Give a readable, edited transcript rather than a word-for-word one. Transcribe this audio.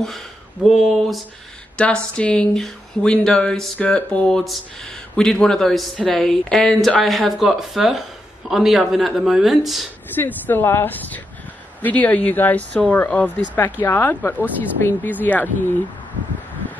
Walls, dusting, windows, skirt boards. We did one of those today. And I have got pho on the oven at the moment. Since the last video you guys saw of this backyard, but Aussie's been busy out here.